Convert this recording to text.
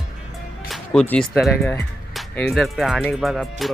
कुछ इस तरह का है। इधर पे आने के बाद आप पूरा।